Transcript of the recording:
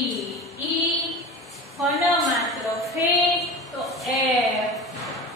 E, ફનો માત્ર ફે, તો F.